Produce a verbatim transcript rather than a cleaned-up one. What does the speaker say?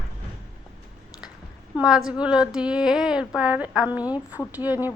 মাছগুলো দিয়ে এরপর আমি ফুটিয়ে নিব।